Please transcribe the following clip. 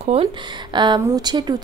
মুছে।